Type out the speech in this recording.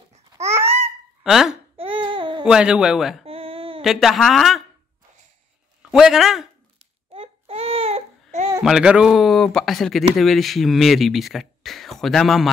ها وای وای وای ټیک ده. ها وای که نه ملګرو، په اصل کې دې ته ویل شي میری بیسکټ، خو دا ما.